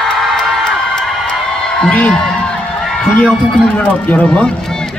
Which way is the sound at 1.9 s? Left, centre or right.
Left.